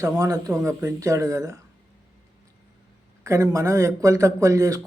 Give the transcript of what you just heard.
సమానత్వంగా పెంచాడు కదా. కానీ మనం ఎక్కువలు తక్కువలు.